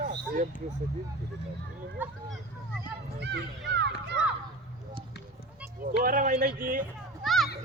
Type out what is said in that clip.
7 плюс 1 или как? Здорово, и найди.